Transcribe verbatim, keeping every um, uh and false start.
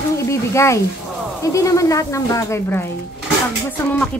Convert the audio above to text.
Yung ibibigay. Hindi naman lahat ng bagay, Bray. Pag gusto mo maki